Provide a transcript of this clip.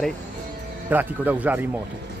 Pratico da usare in moto.